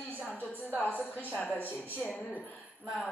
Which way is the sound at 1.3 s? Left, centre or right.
Left.